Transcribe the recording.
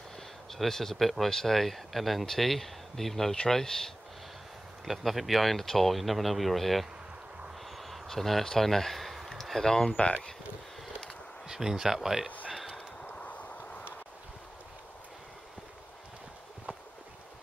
So this is a bit where I say LNT, leave no trace. Left nothing behind at all, you never know we were here. So now it's time to head on back, which means that way.